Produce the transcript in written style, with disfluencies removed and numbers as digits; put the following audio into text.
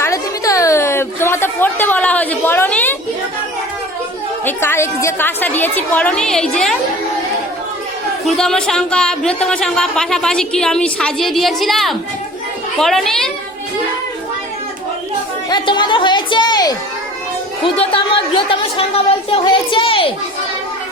তাহলে তুমি তো, তোমার তো পড়তে বলা হয়েছে, পড়নি? এই কাজ, যে কাজটা দিয়েছি পড়নি? এই যে ক্ষুদ্রতম সংখ্যা, বৃহত্তম সংখ্যা পাশাপাশি কি আমি সাজিয়ে দিয়েছিলাম, পড়নি? তোমাদের হয়েছে? ক্ষুদ্রতম বৃহত্তম সংখ্যা বলতে হয়েছে?